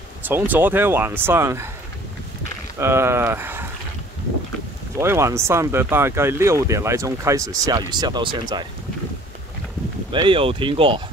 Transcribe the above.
从昨天晚上的大概6点来钟开始下雨，下到现在没有停过。